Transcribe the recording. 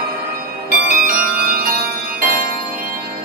(no speech)